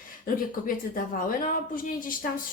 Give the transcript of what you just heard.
Drugie kobiety dawały, no a później gdzieś tam.